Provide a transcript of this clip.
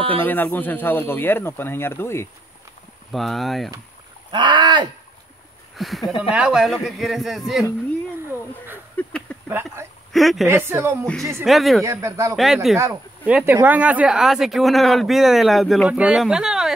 Que no viene algún censado del gobierno para enseñar Dui. Vaya. ¡Ay! Ya tomé agua, es lo que quieres decir. Béselo muchísimo si es verdad lo que dice la Caro. Este Juan hace que uno se olvide de los problemas.